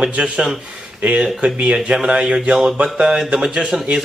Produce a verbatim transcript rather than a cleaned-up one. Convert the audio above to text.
Magician, it could be a Gemini you're dealing with, but uh, the Magician is